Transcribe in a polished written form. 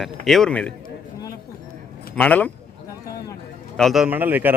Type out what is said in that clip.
ఏ ఊరు మీది? మండలం దౌలతాబాద్ మండలం, వికారాబాద్.